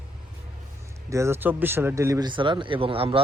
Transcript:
2024 সালের ডেলিভারি চালান। এবং আমরা